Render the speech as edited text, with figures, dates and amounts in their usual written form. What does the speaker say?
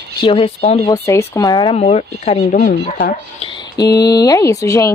Que eu respondo vocês com o maior amor e carinho do mundo, tá? E é isso, gente.